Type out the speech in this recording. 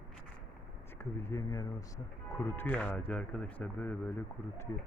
Çıkabileceğim yer olsa. Kurutuyor ağacı arkadaşlar. Böyle böyle kurutuyor.